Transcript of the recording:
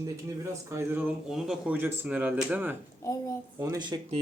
İçindekini biraz kaydıralım. Onu da koyacaksın herhalde, değil mi? Evet. O ne şekli?